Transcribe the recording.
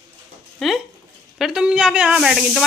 हैं? फिर तुम जाके यहाँ बैठ गई।